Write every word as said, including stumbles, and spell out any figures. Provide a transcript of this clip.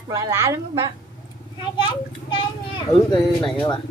Lạ lạ lắm các bạn. Hai cái cây nè. Ừ, cái này các bạn.